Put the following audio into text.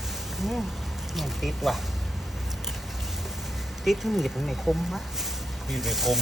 มันติดว่ะ ติดที่มีดมันไม่คมวะ มีดไม่คม